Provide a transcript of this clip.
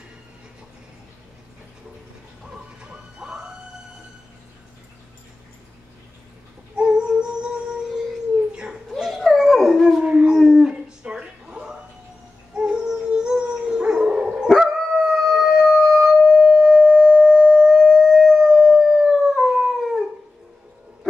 I didn't start it.